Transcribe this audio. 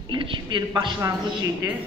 İlk bir başlanğıc idi.